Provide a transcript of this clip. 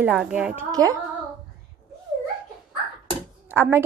आ गया है, ठीक है। अब मैं।